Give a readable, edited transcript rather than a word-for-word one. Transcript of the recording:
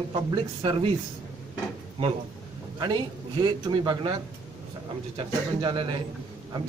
Public service म्हणून. आणि हे तुम्ही बघणार, आमची चर्चा पण झालेली आहे. आमच्या.